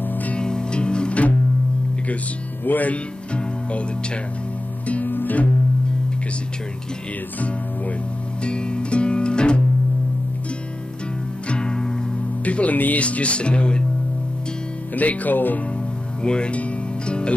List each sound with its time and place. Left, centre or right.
0.1 s music: left
0.4 s music: left
2.6 s speech: left
5.0 s music: left
8.5 s music: left
11.4 s music: left
12.4 s speech: left
13.0 s speech: left
15.0 s speech: left
16.2 s music: left